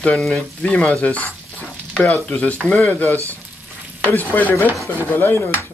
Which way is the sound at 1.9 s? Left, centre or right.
Centre.